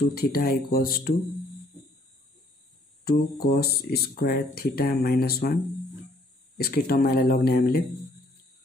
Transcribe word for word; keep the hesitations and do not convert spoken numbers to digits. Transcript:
Two theta equals to two cos square theta minus one. यसकै टर्ममा यसलाई लग्ने हामीले।